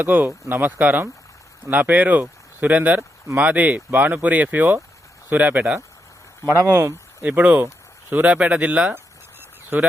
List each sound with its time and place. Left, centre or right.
0.0 s speech: right
6.5 s speech: right
7.3 s speech: right
9.4 s a sound: right